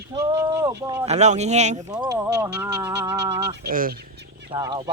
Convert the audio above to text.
โชบ่ อ่ะ ร้องแฮงๆ บ่หา เออ สาวบ